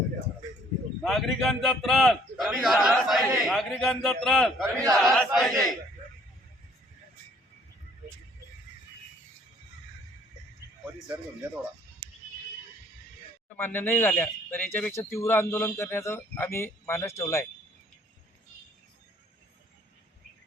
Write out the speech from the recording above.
नागरिकांचा त्रास, नागरिकांचा त्रास. परिसर घेऊन घ्या थोडा. मान्य नाही झाल्या तर याच्यापेक्षा तीव्र आंदोलन करण्याचं आम्ही मानस ठेवला आहे.